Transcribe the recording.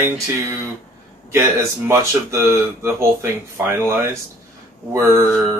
To get as much of the whole thing finalized. We're